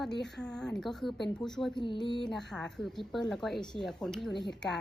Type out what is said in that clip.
วัสดีค่ะอันนี้ก็คือเป็นผู้ช่วยพี่ลิลลี่นะคะ คือพี่เปิ้ลแล้วก็เอเชียคนที่อยู่ในเหตุการณ์